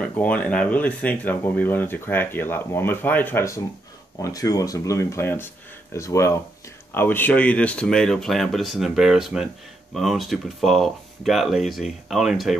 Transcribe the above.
Going, and I really think that I'm going to be running to Kratky a lot more. I'm going to probably try some on some blooming plants as well. I would show you this tomato plant, but it's an embarrassment. My own stupid fault. Got lazy. I don't even tell you.